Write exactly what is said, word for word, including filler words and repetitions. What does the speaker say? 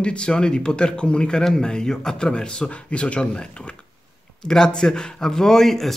Condizioni di poter comunicare al meglio attraverso i social network. Grazie a voi.